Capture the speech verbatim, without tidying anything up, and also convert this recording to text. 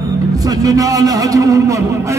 Sannan na Alhaji Umar.